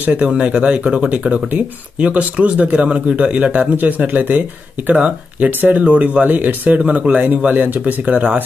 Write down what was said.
అయితే ఉన్నాయి కదా, ఇక్కడ ఒకటి ఇక్కడ ఒకటి. ఈ యొక్క స్క్రూస్ దగ్గర మనకు ఇలా టర్న్ చేసినట్లయితే ఇక్కడ at side load ఇవ్వాలి, ఎట్ సైడ్ మనకు లైన్ ఇవ్వాలి అని చెప్పేసి ఇక్కడ రాసి.